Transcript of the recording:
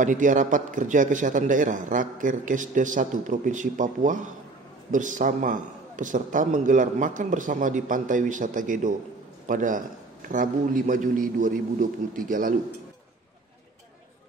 Panitia Rapat Kerja Kesehatan Daerah Rakerkesda 1 Provinsi Papua bersama peserta menggelar makan bersama di Pantai Wisata Gedo pada Rabu 5 Juli 2023 lalu.